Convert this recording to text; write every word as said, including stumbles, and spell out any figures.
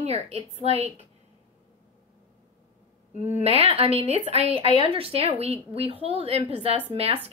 It's like, man, I mean, it's, I, I understand we, we hold and possess masculine.